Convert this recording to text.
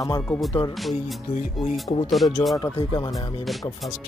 আমার কবুতর ওই কবুতরের জোড়াটা থেকে মানে আমি এবার ফার্স্ট।